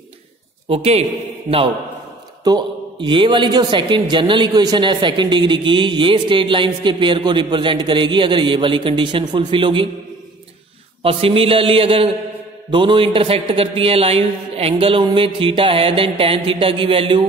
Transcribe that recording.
Okay, now तो ये वाली जो second general equation है सेकंड डिग्री की, ये स्ट्रेट लाइंस के पेयर को रिप्रेजेंट करेगी अगर ये वाली कंडीशन फुलफिल होगी। और सिमिलरली अगर दोनों इंटरसेक्ट करती हैं लाइंस, एंगल उनमें थीटा है, then tan theta की वैल्यू।